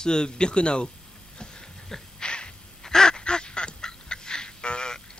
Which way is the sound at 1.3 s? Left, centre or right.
Left.